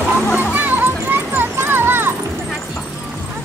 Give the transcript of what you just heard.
到了，快到了。